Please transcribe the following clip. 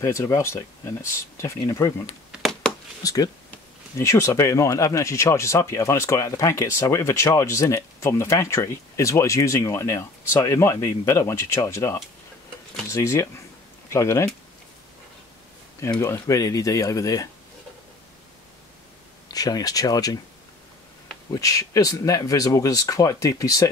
Compared to the Wowstick, and that's definitely an improvement. That's good. And you should also bear in mind, I haven't actually charged this up yet. I've only just got it out of the packet, so whatever charge is in it from the factory is what it's using right now. So it might be even better once you charge it up, because it's easier. Plug that in. And we've got a red LED over there showing us charging, which isn't that visible because it's quite deeply set.